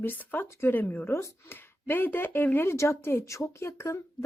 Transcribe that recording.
Bir sıfat göremiyoruz. B'de evleri caddeye çok yakın.